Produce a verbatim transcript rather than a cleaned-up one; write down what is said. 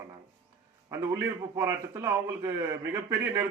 பண்ணாங்க. அந்த உள்ளிருப்பு போராட்டத்தில் அவங்களுக்கு மிகப்பெரிய நெருக்கடி.